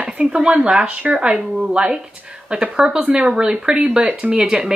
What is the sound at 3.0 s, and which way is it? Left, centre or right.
Speech, right.